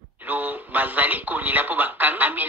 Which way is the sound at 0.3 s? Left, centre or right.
Right.